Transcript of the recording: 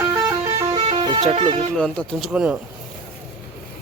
ఈ చెట్లు గిట్లు అంతా తుంచుకొని.